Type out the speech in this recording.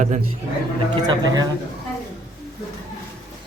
नक्कीच आपल्या ह्या.